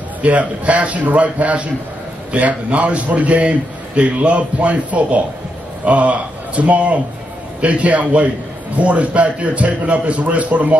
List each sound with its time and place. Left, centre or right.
0.2 s a man's voice: right